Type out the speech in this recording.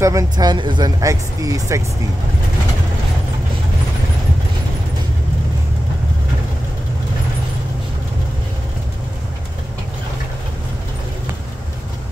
710 is an XD60.